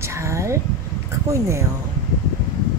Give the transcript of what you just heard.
잘 크고 있네요.